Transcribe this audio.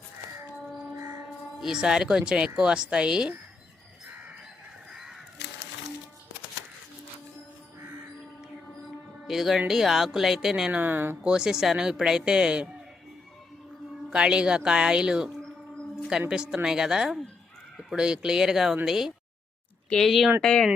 ఈసారి కొంచెం ఎక్కువ వస్తాయి. ఇదిగోండి ఆకులు అయితే నేను కోసేసాను. ఇప్పుడైతే ఖాళీగా కాయలు కనిపిస్తున్నాయి కదా, ఇప్పుడు క్లియర్గా ఉంది. కేజీ ఉంటాయండి.